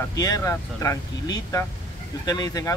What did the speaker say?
Tierra, tranquilita. Si usted le dicen algo.